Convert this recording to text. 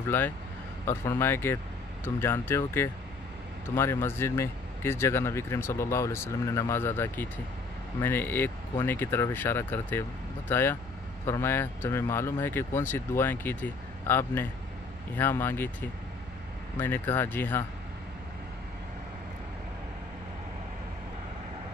लाए और फरमाया कि तुम जानते हो कि तुम्हारी मस्जिद में किस जगह नबी करीम सल्लल्लाहु अलैहि वसल्लम ने नमाज़ अदा की थी? मैंने एक कोने की तरफ इशारा करते बताया। फरमाया, तुम्हें मालूम है कि कौन सी दुआएं की थी आपने यहाँ मांगी थी? मैंने कहा, जी हाँ।